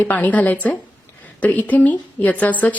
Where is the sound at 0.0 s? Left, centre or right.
Centre.